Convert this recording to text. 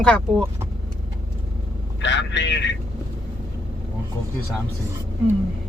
ค่ะปู 34 วงกลมที่34 อืม